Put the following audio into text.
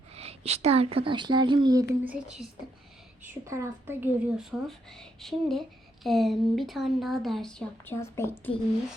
İşte arkadaşlarım, 7'mizi çizdim. Şu tarafta görüyorsunuz. Şimdi bir tane daha ders yapacağız. Bekleyiniz.